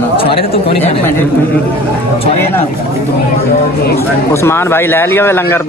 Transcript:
छुआरे तो क्यों नहीं खाने? उस्मान भाई ले लिया वे लंगर।